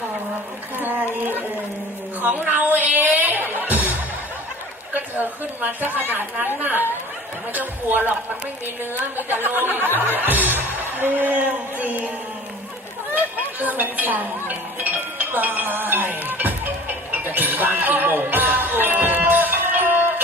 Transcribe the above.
ของใครเอ่ย ของเราเอง ก็เธอขึ้นมาซะขนาดนั้นน่ะ ไม่ต้องกลัวหรอกมันไม่มีเนื้อมีแต่ลม เรื่องจริง เรื่องมันสั่ง ตายจะถึงบ้านกี่โมงเนี่ยโอ้